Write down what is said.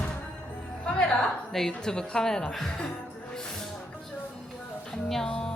카메라? 내 유튜브 카메라. 안녕.